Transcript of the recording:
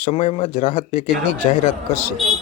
સમયમાં જ રાહત પેકેજની જાહેરાત કરશે.